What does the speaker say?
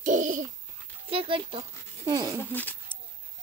Se cortó.